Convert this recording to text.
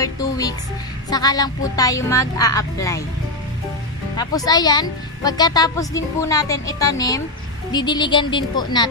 2 weeks, saka lang po tayo mag-a-apply. Tapos ayan, pagkatapos din po natin itanim, didiligan din po natin.